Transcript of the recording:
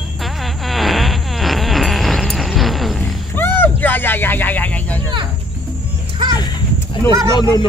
No.